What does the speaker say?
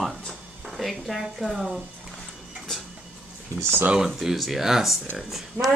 Tic-tac-toe. He's so enthusiastic.